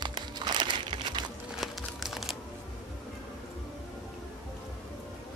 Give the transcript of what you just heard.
(no speech)